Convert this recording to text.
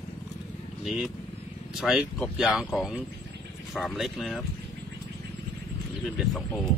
นี้ ใช้กบยางของ สามเล็กนะครับ นี่เป็นเบ็ด2 โอ